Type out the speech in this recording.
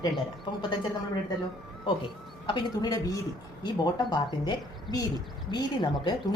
2.5. അപ്പോൾ 35.5 നമ്മളിവിടെ എടുത്തല്ലോ. ഓക്കെ. അപ്പോൾ ഇനി തുണിയുടെ വീതി, ഈ ബോട്ടം പാർട്ടിന്റെ വീതി നമുക്ക് തുണി.